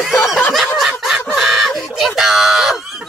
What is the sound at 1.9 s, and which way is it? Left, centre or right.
Speech, centre.